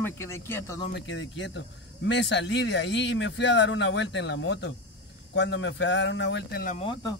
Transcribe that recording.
Me quedé quieto, no me quedé quieto. Me salí de ahí y me fui a dar una vuelta en la moto. Cuando me fui a dar una vuelta en la moto,